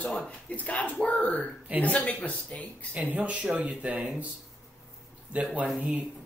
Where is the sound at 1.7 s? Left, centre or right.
Right.